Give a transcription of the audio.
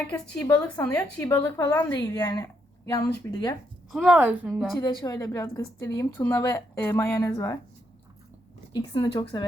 Herkes çiğ balık sanıyor. Çiğ balık falan değil yani. Yanlış bilgi. Tuna var içinde. İçi de şöyle biraz göstereyim. Tuna ve mayonez var. İkisini de çok severim.